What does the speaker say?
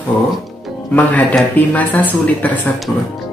Menghadapi masa sulit tersebut.